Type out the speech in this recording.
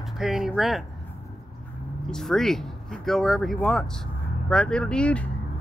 To pay any rent. He's free. He can go wherever he wants. Right, little dude?